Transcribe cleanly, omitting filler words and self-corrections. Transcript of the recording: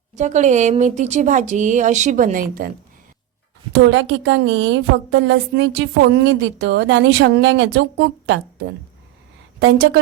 आमच्याकडे मेथीची भाजी अशी बनयतात. थोड्या ठिकाणी फक्त लसणीची फोडणी देतात आणि शेंगदाण्याचो कूट टाकतात. त्यांच्याकडे.